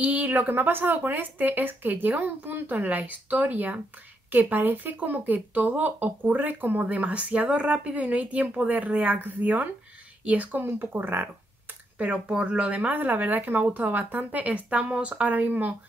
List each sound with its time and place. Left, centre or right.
0.0 s speech: right
12.0 s speech: centre